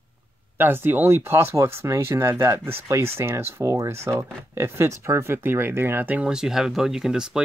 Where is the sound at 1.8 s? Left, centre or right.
Right.